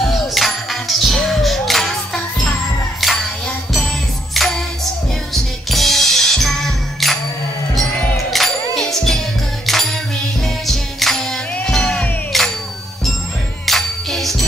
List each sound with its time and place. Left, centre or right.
0.0 s music: centre
8.3 s music: centre
10.4 s music: centre
12.3 s a sound: centre
13.7 s music: centre